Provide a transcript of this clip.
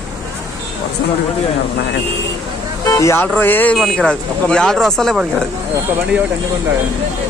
ఈ ఆల్ట్రో ఏ పనికిరాదు, ఈ ఆల్ట్రో అస్సలే పనికిరాదు. ఒక్క బండి కాబట్టి అన్ని బండి.